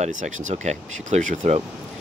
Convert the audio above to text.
Sections. Okay, she clears her throat.